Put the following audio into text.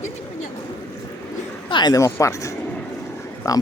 А, йдемо в парк. Там.